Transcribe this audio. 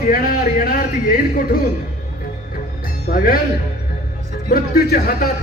येणार येणार, ती येईल कुठून? बघल मृत्यूच्या हातात.